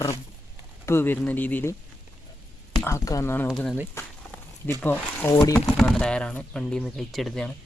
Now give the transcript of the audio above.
Trip വരുന്ന രീതിയിൽ ആക്കാമെന്നാണ് നോക്കുന്നത്. ഇതിപ്പോൾ ഓടി വന്ന ടയറാണ്, വണ്ടിയിൽ നിന്ന് കഴിച്ചെടുത്തതാണ്.